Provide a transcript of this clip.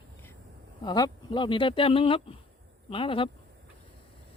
เอาครับ รอบนี้ได้แต้มหนึงครับ มาแล้วครับ